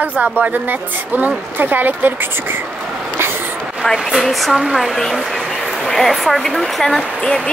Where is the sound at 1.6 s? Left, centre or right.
Right.